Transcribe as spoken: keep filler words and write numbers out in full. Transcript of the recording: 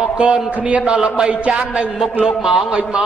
កូនគ្នាដល់ល្បីចាននៅមុខលោកហ្មងអីមក។